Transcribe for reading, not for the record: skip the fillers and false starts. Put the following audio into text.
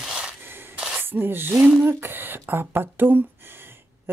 Снежинок, а потом.